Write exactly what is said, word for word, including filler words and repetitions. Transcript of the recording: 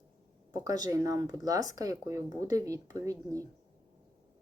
Покажи нам, будь ласка, якою буде відповідь ні.